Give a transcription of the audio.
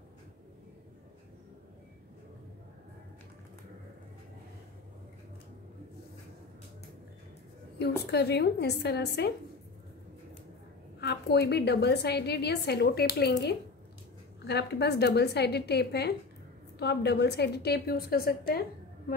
Use कर रही हूँ इस तरह से। आप कोई भी डबल साइडेड या सेलो टेप लेंगे, अगर आपके पास double sided tape है तो आप double sided tape use कर सकते हैं।